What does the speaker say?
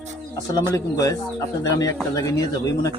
আসসালামু আলাইকুম গাইস, আপনাদের আমি একটা জায়গায় নিয়ে যাবো, এমন একটা।